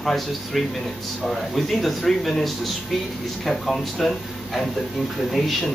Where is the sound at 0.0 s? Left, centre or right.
Centre.